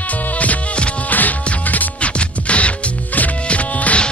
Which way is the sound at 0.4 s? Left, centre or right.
Left.